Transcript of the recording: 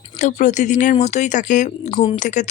তো প্রতিদিনের মতোই তাকে ঘুম থেকে।